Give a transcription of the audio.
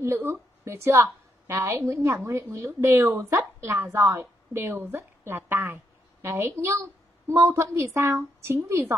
Lữ, được chưa? Đấy, Nguyễn Nhạc, Nguyễn Huệ, Nguyễn Lữ đều rất là giỏi, đều rất là tài. Đấy, nhưng mâu thuẫn vì sao? Chính vì giỏi.